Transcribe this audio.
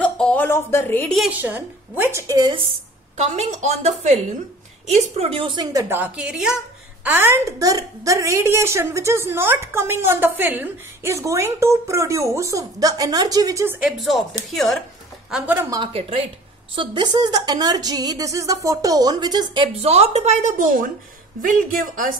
All of the radiation which is coming on the film is producing the dark area, and the radiation which is not coming on the film is going to produce, so the energy which is absorbed here, I'm going to mark it, right? So this is the energy, this is the photon which is absorbed by the bone will give us